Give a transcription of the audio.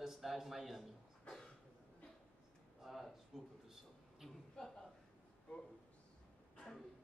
Da cidade de Miami. Ah, desculpa, pessoal.